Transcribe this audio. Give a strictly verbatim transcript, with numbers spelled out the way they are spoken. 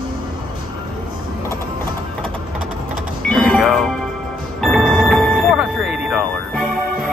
There we go. four hundred eighty dollars.